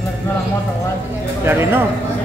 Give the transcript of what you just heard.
¿Le arruinó?